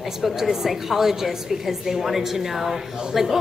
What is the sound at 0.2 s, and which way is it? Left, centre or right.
A woman's voice, centre.